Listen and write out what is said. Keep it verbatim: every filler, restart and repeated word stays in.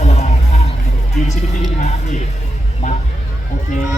ระบายข้างยืนชิดนิดนะฮะนี่มาโอเค